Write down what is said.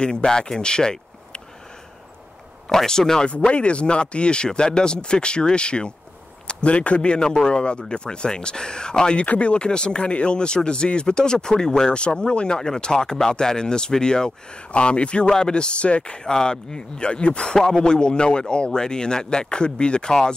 Getting back in shape. All right, so now if weight is not the issue, if that doesn't fix your issue, then it could be a number of other different things. You could be looking at some kind of illness or disease, but those are pretty rare, so I'm really not going to talk about that in this video. If your rabbit is sick, you probably will know it already, and that could be the cause.